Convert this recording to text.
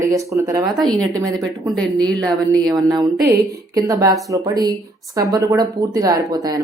కడిగేసుకున్న తర్వాత ఈ నెట్టు మీద పెట్టుకుంటే నీళ్ళు అవన్నీ ఏమన్నా ఉంటే కింద బాక్స్లో పడి స్క్రబ్బర్లు కూడా పూర్తిగా ఆరిపోతాయి.